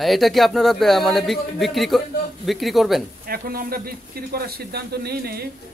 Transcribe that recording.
এটা কি আপনারা মানে বিক্রি করবেন? এখন আমরা বিক্রি করার সিদ্ধান্ত নেই।